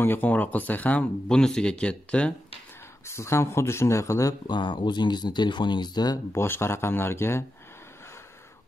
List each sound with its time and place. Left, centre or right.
0.0 s speech: left
3.1 s speech: left
4.5 s speech: left
6.3 s speech: left